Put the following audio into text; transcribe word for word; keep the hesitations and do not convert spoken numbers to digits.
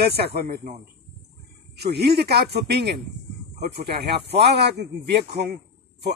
Grüß euch miteinander. Schon Hildegard von Bingen hat von der hervorragenden Wirkung von